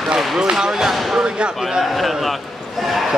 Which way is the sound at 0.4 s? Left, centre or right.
Centre.